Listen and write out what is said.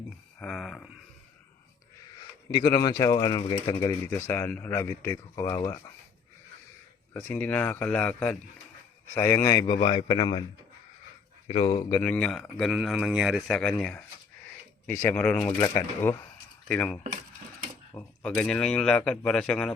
Hindi ko naman siya ano bagay tanggalin dito sa ano, rabbit toy ko, kawawa. Kasi hindi nakakalakad. Sayang nga eh, babae pa naman. Pero ganun nga, ganun ang nangyari sa kanya. Hindi siya marunong maglakad. Oh, tingnan mo. Oh, pag ganyan lang yung lakad, para siyang ano,